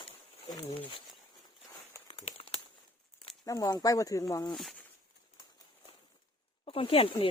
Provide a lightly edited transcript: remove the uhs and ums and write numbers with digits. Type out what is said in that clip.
แล้วมองไปว่าถึงมอง เพราะคนเขียนนี่